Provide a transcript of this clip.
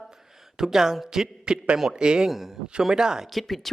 ทุกอย่างคิดผิดไปหมดเองช่วยไม่ได้คิดผิด